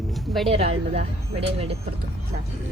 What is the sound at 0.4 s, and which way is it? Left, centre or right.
Speech, centre.